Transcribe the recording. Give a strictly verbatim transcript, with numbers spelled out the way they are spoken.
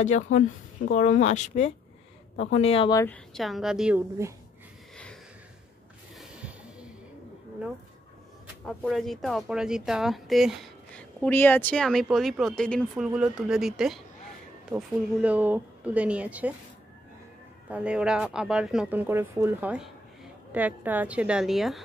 যখন গরম আসবে তখন এ আবার চাঙ্গা দিয়ে উঠবে। অপরাজিতা, অপরাজিতাতে কুড়ি আছে। আমি বলি প্রতিদিন ফুলগুলো তুলে দিতে, তো ফুলগুলো তুলে নিয়েছে, তাহলে ওরা আবার নতুন করে ফুল হয়। এটা একটা আছে ডালিয়া।